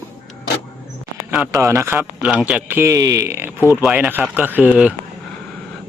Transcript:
เอาต่อนะครับ หลังจากที่พูดไว้นะครับก็คือ